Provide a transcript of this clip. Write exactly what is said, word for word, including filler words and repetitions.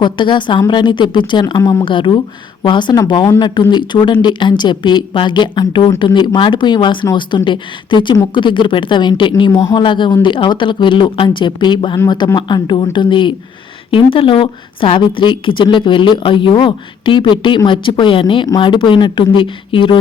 కొత్తగా సాంబ్రాణి తెప్పించాను అమ్మమ్మ గారు, వాసన బాగున్నట్టుంది చూడండి అని చెప్పి భాగ్య అంటూ ఉంటుంది. మాడిపోయే వాసన వస్తుంటే తెచ్చి ముక్కు దగ్గర పెడతావేంటే, నీ మొహంలాగా ఉంది, అవతలకు వెళ్ళు అని చెప్పి భానుమతమ్మ అంటూ ఉంటుంది. ఇంతలో సావిత్రి కిచెన్లోకి వెళ్ళి, అయ్యో టీ పెట్టి మర్చిపోయానే, మాడిపోయినట్టుంది, ఈరోజు.